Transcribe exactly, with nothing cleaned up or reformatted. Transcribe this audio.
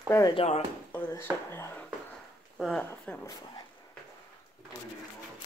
Very dark over this area, but I think we're fine.